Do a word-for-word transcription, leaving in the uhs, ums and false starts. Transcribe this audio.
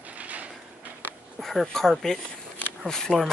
Her carpet, her floor mat.